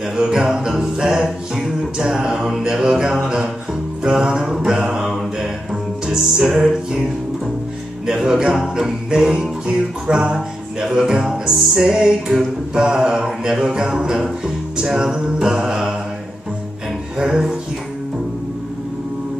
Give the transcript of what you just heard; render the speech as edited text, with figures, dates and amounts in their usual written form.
Never gonna let you down, never gonna run around and desert you. Never gonna make you cry, never gonna say goodbye, never gonna tell a lie and hurt you.